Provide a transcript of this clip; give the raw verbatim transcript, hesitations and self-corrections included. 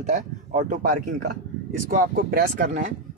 है auto parking का, इसको आपको प्रेस करना है।